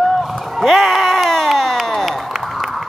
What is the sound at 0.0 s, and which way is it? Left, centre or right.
Run, centre.